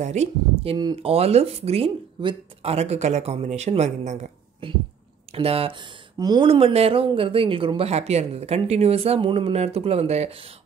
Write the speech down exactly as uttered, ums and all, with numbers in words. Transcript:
Saree in olive green with Araku colour combination வாங்கியிருந்தாங்க. அந்த மூணு மணி நேரங்கிறது எங்களுக்கு ரொம்ப ஹாப்பியாக இருந்தது. கண்டினியூஸாக மூணு மணி நேரத்துக்குள்ளே வந்த.